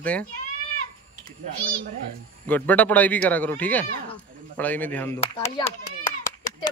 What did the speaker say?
हैं। गुड बेटा, पढ़ाई भी करा करो, ठीक है, पढ़ाई में ध्यान दो। तालियां।